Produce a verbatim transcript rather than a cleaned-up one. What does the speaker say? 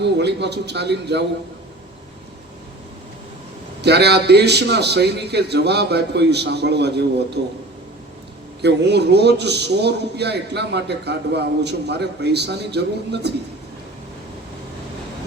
વળી પાછું ચાલીને જવું. ત્યારે આ દેશના સૈનિકે જવાબ આપ્યો, એ સાંભળવા જેવો હતો કે હું રોજ સો રૂપિયા એટલા માટે કાઢવા આવું છું, મારે પૈસાની જરૂર નથી.